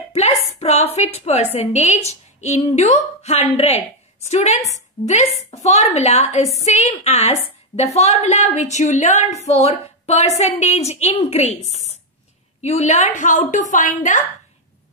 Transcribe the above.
Plus profit percentage into 100. Students, this formula is same as the formula which you learned for percentage increase. You learned how to find the